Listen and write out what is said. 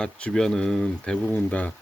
주변은 대부분 다.